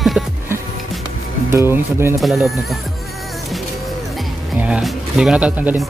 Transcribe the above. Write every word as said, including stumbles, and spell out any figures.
Dungis, madumi na pala loob nito. Kaya, hindi ko na tatanggalin.